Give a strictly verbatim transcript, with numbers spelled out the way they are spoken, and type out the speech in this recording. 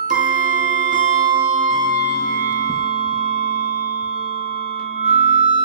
(no speech)